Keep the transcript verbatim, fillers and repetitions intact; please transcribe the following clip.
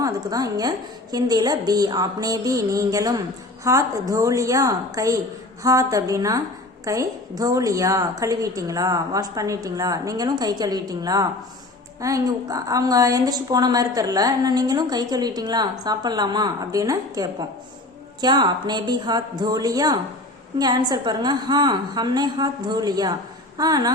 அதுக்கு தான் இங்கே ஹிந்தியில் பி. ஆப்னே பி நீங்களும், ஹாத் தோலியா கை, ஹாத் அப்படின்னா கை, தோலியா கழுவிட்டீங்களா, வாஷ் பண்ணிட்டீங்களா, நீங்களும் கை கழுவிட்டீங்களா? இங்கே அவங்க எந்திரிச்சு போன மாதிரி தெரில, இன்னும் நீங்களும் கை கழுவிட்டீங்களா, சாப்பிட்லாமா அப்படின்னு கேட்போம். கியா ஆப்னே பி ஹாத் தோலியா? இங்கே ஆன்சர் பாருங்க, ஹா ஹம்னே ஹாத் தோலியா. ஆ.